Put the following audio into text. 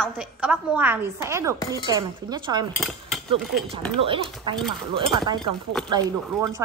Thế các bác mua hàng thì sẽ được đi kèm này, thứ nhất cho em này, dụng cụ chắn lưỡi này, tay mở lưỡi và tay cầm phụ đầy đủ luôn cho.